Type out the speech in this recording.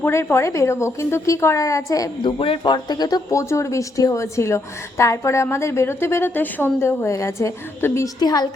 দুপুরের পরে বেরোবো, কিন্তু কি করার আছে, দুপুরের পর থেকে তো প্রচুর বৃষ্টি হয়েছিল। তারপরে আমাদের বেরোতে বেরোতে সন্ধেও হয়ে গেছে। তো বৃষ্টি হালকা।